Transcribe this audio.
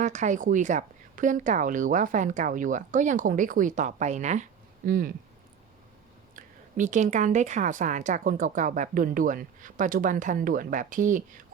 ใครคุยกับเพื่อนเก่าหรือว่าแฟนเก่าอยู่ก็ยังคงได้คุยต่อไปนะ มีเกณฑ์การได้ข่าวสารจากคนเก่าๆแบบด่วนๆ ปัจจุบันทันด่วนแบบที่